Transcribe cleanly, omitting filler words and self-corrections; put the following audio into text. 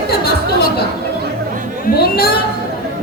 একটা বাস্তবতা। বন্যা।